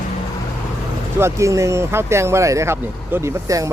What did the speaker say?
ส่วนกิ่งหนึ่งเฮาแต่งบ่ได้เด้ครับนี่ตัวนี้มันแต่ง